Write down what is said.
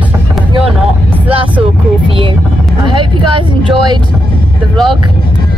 You're not, so that's all cool for you. I hope you guys enjoyed the vlog.